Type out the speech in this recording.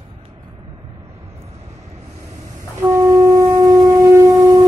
(no speech)